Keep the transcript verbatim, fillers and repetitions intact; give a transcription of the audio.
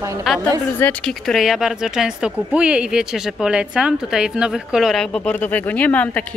A to bluzeczki, które ja bardzo często kupuję i wiecie, że polecam. Tutaj w nowych kolorach, bo bordowego nie mam. Taki